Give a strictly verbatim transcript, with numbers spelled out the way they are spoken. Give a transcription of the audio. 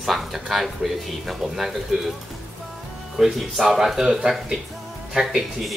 ฟังจากค่าย Creative นะผมนั่นก็คือ Creative Sound Blaster Tactic Tactic ทรี ดี.